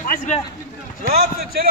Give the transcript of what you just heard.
Rahatsın Çelo.